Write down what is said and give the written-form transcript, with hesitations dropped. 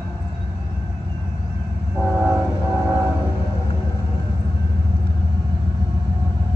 (no speech)